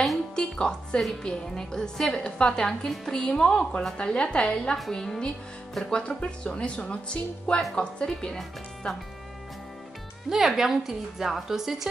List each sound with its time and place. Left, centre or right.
0.4 s a woman's voice: centre
4.9 s a woman's voice: centre
10.3 s a woman's voice: centre